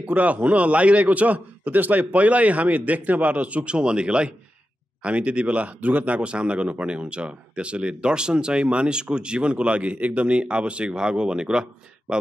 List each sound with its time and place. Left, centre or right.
0.0 s speech: right
6.1 s speech: right